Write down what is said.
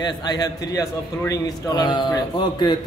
Yes, I have 3 years of flooring installer experience. Okay.